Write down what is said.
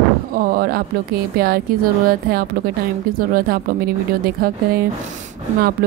और आप लोग के प्यार की ज़रूरत है, आप लोग के टाइम की ज़रूरत है। आप लोग मेरी वीडियो देखा करें। मैं आप लोग।